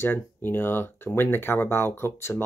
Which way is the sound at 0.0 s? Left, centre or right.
Left.